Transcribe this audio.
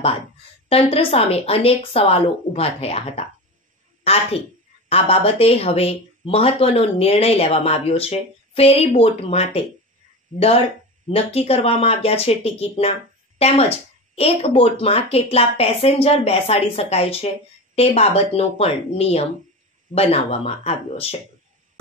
બાદ તંત્ર સામે અનેક સવાલો ઊભા થયા હતા. આથી આ બાબતે હવે મહત્વનો નિર્ણય લેવામાં આવ્યો છે. ફેરી બોટ માટે દર નક્કી કરવામાં આવ્યા છે ટિકિટના, તેમજ એક બોટમાં કેટલા પેસેન્જર બેસાડી શકાય છે તે બાબતનો પણ નિયમ બનાવવામાં આવ્યો છે.